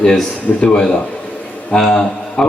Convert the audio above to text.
Yes, വിട്ടുപോയതാ. അപ്പൊ.